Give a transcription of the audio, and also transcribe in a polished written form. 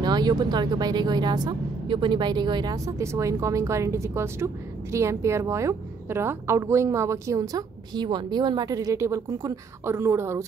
यो पनि तपाईँको बाहिरै गइरहेछ, यो पनि बाहिरै गइरहेछ। त्यसो भए incoming current is equals to 3 ampere भयो। र आउटगोइङमा अब के हुन्छ? भी वान, भी वानबाट रिलेटेबल कुन कुन अरू नोडहरू?